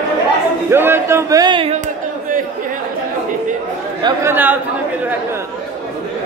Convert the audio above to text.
Jogando tão bem, jogando tão bem. É o canal Sinuquinha do Recanto.